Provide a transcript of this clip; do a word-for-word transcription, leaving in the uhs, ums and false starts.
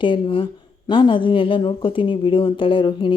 ಅಲ್ವಾ, ನಾನು ಅದನ್ನೆಲ್ಲ ನೋಡ್ಕೋತೀನಿ ಬಿಡು ಅಂತಾಳೆ ರೋಹಿಣಿ.